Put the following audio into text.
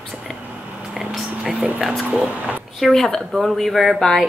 In it. And I think that's cool. Here we have Boneweaver by